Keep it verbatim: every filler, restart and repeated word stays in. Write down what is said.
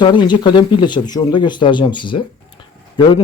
Tane ince kalem pille çalışıyor. Onu da göstereceğim size. Gördüğünüz